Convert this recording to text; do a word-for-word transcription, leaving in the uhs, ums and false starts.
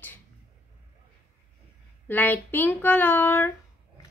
Light pink color.